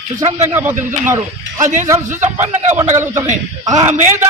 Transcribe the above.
సుశాంతంగా బతుకుతున్నారు. ఆ దేశాలు సుసంపన్నంగా ఉండగలుగుతున్నాయి. ఆ మీద.